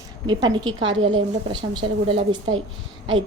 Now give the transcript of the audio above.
మీ పనికి కార్యాలయంలో ప్రశంసలు కూడా లభిస్తాయి. అయితే.